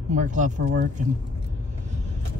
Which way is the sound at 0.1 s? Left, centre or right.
Right.